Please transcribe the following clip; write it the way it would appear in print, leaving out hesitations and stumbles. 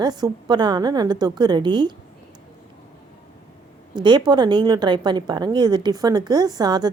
சூப்பரான நண்டு தொக்கு ரெடி. இதே போல் நீங்களும் ட்ரை பண்ணி பாருங்கள். இது டிஃபனுக்கு சாதத்துக்கு.